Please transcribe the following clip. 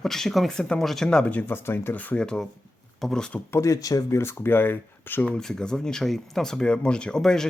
Oczywiście komiks ten tam możecie nabyć, jak Was to interesuje, to po prostu podjedźcie w Bielsku Białej przy ulicy Gazowniczej, tam sobie możecie obejrzeć.